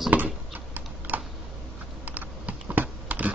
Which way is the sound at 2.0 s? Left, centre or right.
Right.